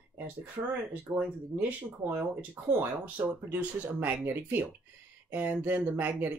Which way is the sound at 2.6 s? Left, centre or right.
Right.